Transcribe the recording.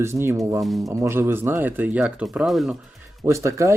Зніму вам, а може, ви знаєте, як то правильно. Ось така.